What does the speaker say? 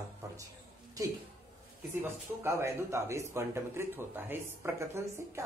तात्पर्य है। ठीक है, किसी वस्तु का वैद्युत आवेश क्वांटमीकृत होता है, इस प्रकथन से क्या